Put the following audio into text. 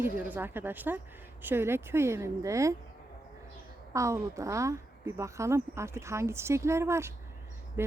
Gidiyoruz arkadaşlar. Şöyle köy evimde avluda bir bakalım artık hangi çiçekler var.